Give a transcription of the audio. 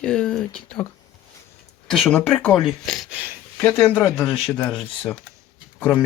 TikTok. Ти що, на приколі? П'ятий Android даже ще держить все. Кроме.